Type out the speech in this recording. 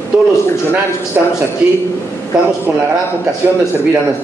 Todos los funcionarios que estamos aquí, estamos con la gran vocación de servir a nuestra